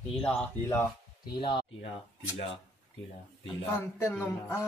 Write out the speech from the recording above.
Tila. Tila. Tila. Tila. Tila. Tila. Tila. An tenawm a.